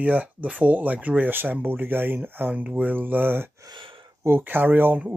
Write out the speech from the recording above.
The fork legs reassembled again, and we'll carry on.